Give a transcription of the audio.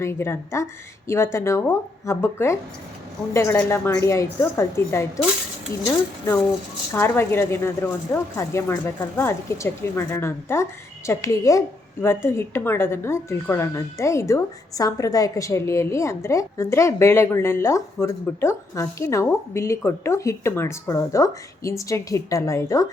ಇದ್ದೀರಾ ಅಂತ. ಇವತ್ತು ನಾವು ಹಬ್ಬಕ್ಕೆ ಉಂಡೆಗಳೆಲ್ಲ ಮಾಡಿ ಆಯಿತು, ಕಲ್ತಿದ್ದಾಯಿತು. ಇನ್ನು ನಾವು ಖಾರವಾಗಿರೋದೇನಾದರೂ ಒಂದು ಖಾದ್ಯ ಮಾಡಬೇಕಲ್ವ, ಅದಕ್ಕೆ ಚಕ್ಲಿ ಮಾಡೋಣ ಅಂತ. ಚಕ್ಲಿಗೆ ಇವತ್ತು ಹಿಟ್ಟು ಮಾಡೋದನ್ನು ತಿಳ್ಕೊಳ್ಳೋಣಂತೆ. ಇದು ಸಾಂಪ್ರದಾಯಿಕ ಶೈಲಿಯಲ್ಲಿ ಅಂದರೆ ಬೇಳೆಗಳನ್ನೆಲ್ಲ ಹುರಿದ್ಬಿಟ್ಟು ಹಾಕಿ ನಾವು ಬಿಲ್ಲಿ ಕೊಟ್ಟು ಹಿಟ್ಟು ಮಾಡಿಸ್ಕೊಳ್ಳೋದು. ಇನ್ಸ್ಟೆಂಟ್ ಹಿಟ್ಟಲ್ಲ ಇದು.